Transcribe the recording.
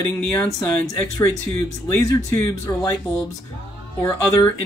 Neon signs, X-ray tubes, laser tubes, or light bulbs, or other